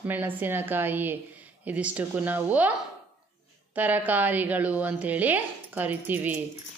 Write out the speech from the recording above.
ಮೆಣಸಿನಕಾಯಿ. ಇದಿಷ್ಟಕ್ಕೂ ನಾವು ತರಕಾರಿಗಳು ಅಂಥೇಳಿ ಕರಿತೀವಿ.